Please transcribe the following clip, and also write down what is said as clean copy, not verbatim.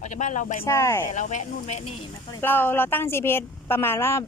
ออกจากบ้านเราบ่ายโมง ใช่ แต่เราแวะนู่นแวะนี่มันก็เลย เราตั้ง GPS ประมาณว่า